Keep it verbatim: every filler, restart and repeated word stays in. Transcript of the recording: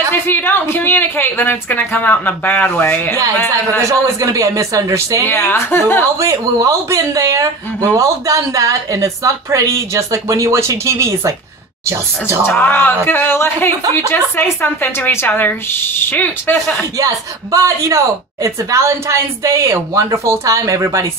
If you don't communicate, then it's going to come out in a bad way. Yeah, exactly. There's always going to be a misunderstanding. Yeah. We've all been, we've all been there. Mm-hmm. We've all done that, and it's not pretty. Just like when you're watching T V, it's like, just talk. Talk. Like, if you just say something to each other, shoot. Yes, but, you know, it's a Valentine's Day, a wonderful time. Everybody